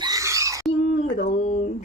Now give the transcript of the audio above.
Ding dong.